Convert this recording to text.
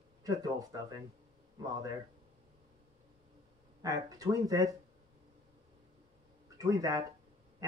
Check the whole stuff in while there. Alright, between that,